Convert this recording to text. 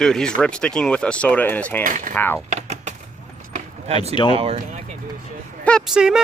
Dude, he's ripsticking with a soda in his hand. How? Pepsi power. Pepsi.